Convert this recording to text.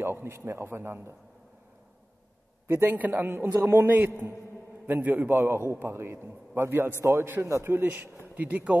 Auch nicht mehr aufeinander. Wir denken an unsere Moneten, wenn wir über Europa reden, weil wir als Deutsche natürlich die dicke